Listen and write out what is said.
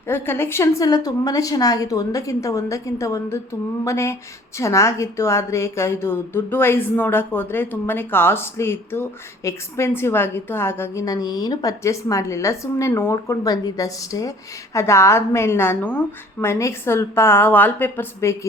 Collections ಎಲ್ಲ ತುಂಬಾ ಚೆನ್ನಾಗಿತ್ತು. ಒಂದಕ್ಕಿಂತ ಒಂದಕ್ಕಿಂತ ಒಂದು ತುಂಬಾ ಚೆನ್ನಾಗಿತ್ತು. ಆದರೆ ಇದು ದುಡ್ಡು ವೈಸ್ ನೋಡೋಕೆ ಹೋದರೆ ತುಂಬಾ ಕಾಸ್ಟ್ಲಿ ಇತ್ತು, ಎಕ್ಸ್ಪೆನ್ಸಿವ್ ಆಗಿತ್ತು. ಹಾಗಾಗಿ ನಾನು ಏನು ಪರ್ಚೇಸ್ ಮಾಡಲಿಲ್ಲ, ಸುಮ್ಮನೆ ನೋಡ್ಕೊಂಡು ಬಂದಿದ್ದಷ್ಟೇ. ಅದಾದಮೇಲೆ ನಾನು ಮನೆಗೆ ಸ್ವಲ್ಪ ವಾಲ್ಪೇಪರ್ಸ್ ಬೇಕಿತ್ತು.